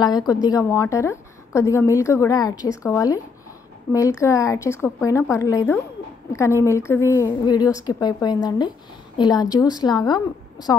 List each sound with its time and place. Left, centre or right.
0.0 s a woman's voice: centre